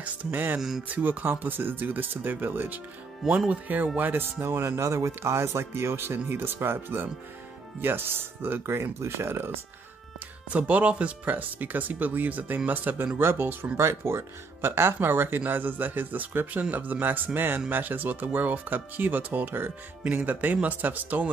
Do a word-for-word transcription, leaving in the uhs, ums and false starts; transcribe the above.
Man and two accomplices do this to their village. One with hair white as snow and another with eyes like the ocean, he describes them. Yes, the gray and blue shadows. So Botolf is pressed because he believes that they must have been rebels from Brightport, but Aphmau recognizes that his description of the masked man matches what the werewolf cub Kiva told her, meaning that they must have stolen